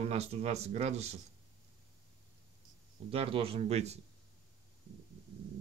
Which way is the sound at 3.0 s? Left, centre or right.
Right.